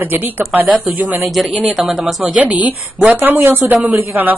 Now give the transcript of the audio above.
Jadi kepada 7 manajer ini teman-teman semua. Jadi buat kamu yang sudah memiliki Canva